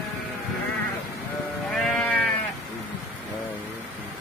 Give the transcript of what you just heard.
(no speech)